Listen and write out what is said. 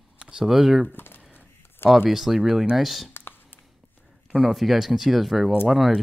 So those are obviously really nice. I don't know if you guys can see those very well. Why don't I